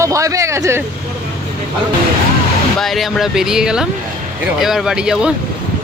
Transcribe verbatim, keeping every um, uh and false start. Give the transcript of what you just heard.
ও ভয় পেয়ে গেছে। বাইরে আমরা বেরিয়ে গেলাম, এবার বাড়ি যাব।